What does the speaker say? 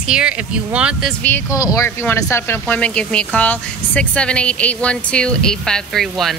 Here, if you want this vehicle or if you want to set up an appointment, give me a call, 678-812-8531.